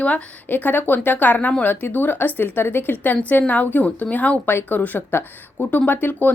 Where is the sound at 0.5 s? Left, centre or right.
Left.